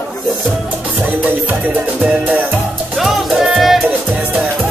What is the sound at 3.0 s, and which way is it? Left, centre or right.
Music, centre.